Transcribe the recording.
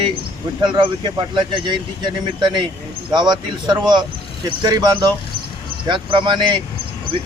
विठ्ठलराव विखे पाटलाच्या जयंतीच्या निमित्ताने गावातील सर्व शेतकरी बांधव, त्याचप्रमाणे.